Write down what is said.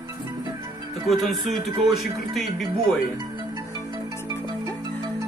Такой танцуют, такой очень крутые бибои.